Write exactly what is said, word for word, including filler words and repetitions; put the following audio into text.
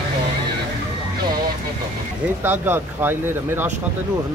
Հետագա քայլերը մեր աշխատելու։